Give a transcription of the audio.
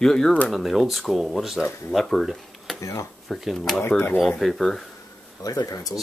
You're running the old school. What is that? Leopard. Yeah. Freaking leopard wallpaper. I like that kind.